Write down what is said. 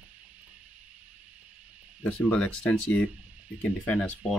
The symbol x tends A we can define as follows.